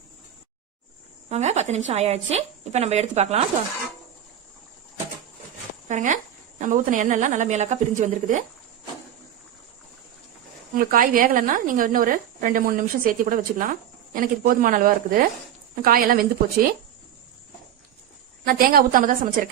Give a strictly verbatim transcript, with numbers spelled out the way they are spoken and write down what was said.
வாங்க, பத்து நிமிஷம் ஆயாச்சு. இப்போ நம்ம எடுத்து பார்க்கலாம். பாருங்க, நம்ம ஊத்தின எண்ணெய் எல்லாம் நல்லா மேலாக்கா பிரிஞ்சு வந்திருக்குது. உங்களுக்கு காய் வேகலைன்னா நீங்க இன்னும் ஒரு ரெண்டு மூணு நிமிஷம் சேர்த்தி கூட வச்சுக்கலாம். எனக்கு இது போதுமான அளவா இருக்குது. காயெல்லாம் வெந்து போச்சு. நான் தேங்காய் ஊத்தாம தான் சமைச்சிருக்கேன்.